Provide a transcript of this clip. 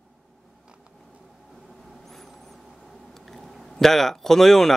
だが、このような